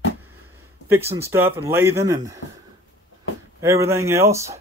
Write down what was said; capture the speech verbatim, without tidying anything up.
Fixing stuff and lathing and everything else.